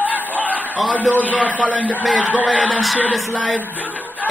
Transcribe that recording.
All those who are following the page, go ahead and share this live.